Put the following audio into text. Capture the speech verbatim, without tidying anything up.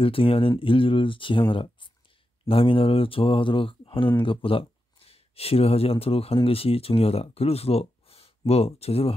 일 등이 아닌 일류를 지향하라. 남이 나를 좋아하도록 하는 것보다 싫어하지 않도록 하는 것이 중요하다. 그럴수록 뭐 제대로.